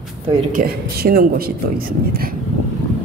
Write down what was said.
또 이렇게 쉬는 곳이 또 있습니다.